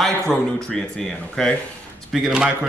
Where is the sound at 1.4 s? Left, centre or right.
Centre.